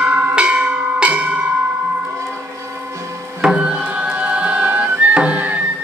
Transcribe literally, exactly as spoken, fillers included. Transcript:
(no speech)